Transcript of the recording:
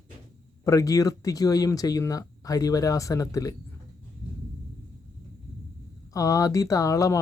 പ്രകീർത്തിക്കുകയും ചെയ്യുന്ന ഹരിവരാസനത്തിൽ ആദിതാളമാണ്.